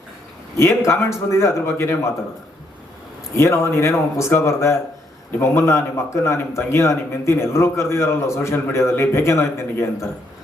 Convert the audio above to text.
ಏನು ಕಾಮೆಂಟ್ಸ್ ಬಂದಿದೆ ಅದ್ರ ಬಗ್ಗೆನೇ ಮಾತಾಡೋದು. ಏನೋ ನೀನೇನೋ ಒಂದು ಪುಸ್ತಕ ಬರ್ದೆ, ನಿಮ್ಮ ಅಮ್ಮನ್ನ, ನಿಮ್ಮ ಅಕ್ಕನ, ನಿಮ್ಮ ತಂಗಿನ, ನಿಮ್ಮ ಹೆಂಡ್ತಿನ ಎಲ್ಲರೂ ಕರೆದಿದಾರಲ್ಲ ಸೋಷಿಯಲ್ ಮೀಡಿಯಾದಲ್ಲಿ, ಬೇಕೇನಾಯ್ತು ನಿನಗೆ ಅಂತಾರೆ.